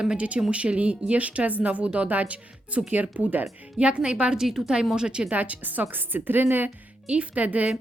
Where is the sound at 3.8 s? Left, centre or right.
Right.